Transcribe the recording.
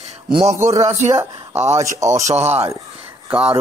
মকর রাশিরা আজ অসহায়। কারো।